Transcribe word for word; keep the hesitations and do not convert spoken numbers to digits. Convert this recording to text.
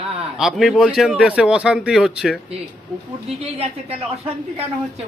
আপনি বলছেন দেশে অশান্তি হচ্ছে। উপর দিকেই যাচ্ছে, তাহলে অশান্তি কেন হচ্ছে?